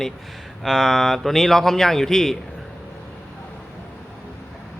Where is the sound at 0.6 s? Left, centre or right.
Centre.